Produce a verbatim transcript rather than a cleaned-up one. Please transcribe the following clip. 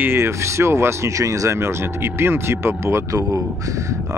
И все, у вас ничего не замерзнет. И пин типа вот у